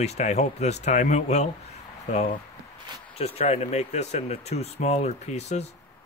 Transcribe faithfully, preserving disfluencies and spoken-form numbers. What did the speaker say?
Least I hope this time it will. So just trying to make this into two smaller pieces.